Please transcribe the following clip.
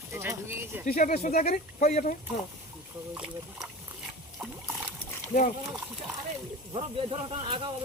শিশাটা সোজা করি, হয় এটা। হ্যাঁ। ধরো ধরো।